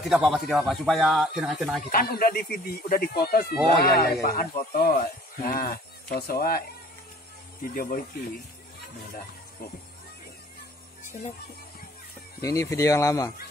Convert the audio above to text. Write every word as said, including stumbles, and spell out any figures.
Tidak apa-apa, tidak apa-apa, supaya kenangan-kenangan kita. Kan udah di video, udah di foto sudah. Oh, iya, iya, iya, Lepaan foto. Nah, sosoa video boyti. Nah, udah cukup. Ini video yang lama.